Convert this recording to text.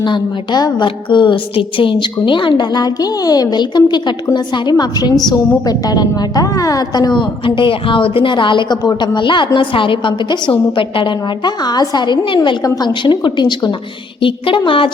అనమాట work stitch చేయించుకుని. And అలాగే వెల్కమ్కి కట్టుకున్న శారీ మా ఫ్రెండ్ సోము పెట్టాడనమాట. తను అంటే ఆ వదిన రాలేకపోవటం వల్ల అరుణ శారీ పంపితే సోము పెట్టాడనమాట. ఆ శారీని నేను welcome function కుట్టించుకున్నా. ఇక్కడ మా